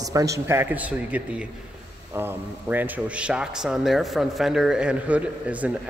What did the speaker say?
Suspension package, so you get the Rancho shocks on there. Front fender and hood is in